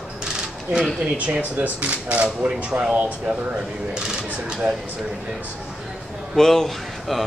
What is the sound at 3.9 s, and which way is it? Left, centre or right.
Speech, centre.